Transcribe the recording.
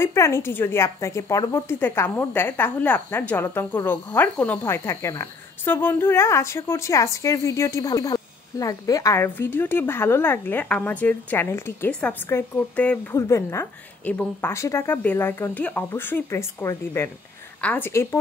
ওই প্রাণীটি যদি আপনাকে পরবর্তীতে কামড় দেয় তাহলে আপনার জলাতঙ্ক রোগ হওয়ার কোনো ভয় থাকে না। সো বন্ধুরা, আশা করছি আজকের ভিডিওটি ভালো লাগবে। আর ভিডিওটি ভালো লাগলে আমাদের চ্যানেলটিকে সাবস্ক্রাইব করতে ভুলবেন না এবং পাশে থাকা বেল আইকনটি অবশ্যই প্রেস করে দিবেন। আজ এ।